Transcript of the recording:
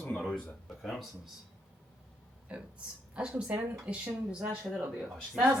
Bunlar o yüzden. Bakar mısınız? Evet. Aşkım, senin eşin güzel şeyler alıyor. Aşkım. Sen